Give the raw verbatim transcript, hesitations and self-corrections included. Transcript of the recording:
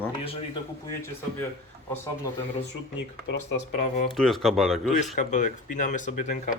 Jeżeli dokupujecie sobie osobno ten rozrzutnik, prosta sprawa. Tu jest kabelek już. Tu jest kabelek, wpinamy sobie ten kabelek.